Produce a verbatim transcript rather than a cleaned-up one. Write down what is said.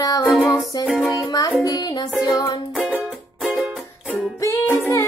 Vamos en tu imaginación. Supiste.